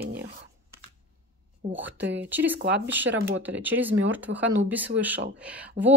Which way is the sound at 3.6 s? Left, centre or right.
Centre.